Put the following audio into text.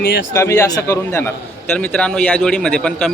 कमी जास्त करून देणार. तर मित्रांनो, या जोडीमध्ये पण कमी.